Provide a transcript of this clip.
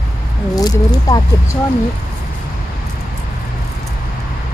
โอ้ยเดี๋ยววริตาเก็บช่อนี้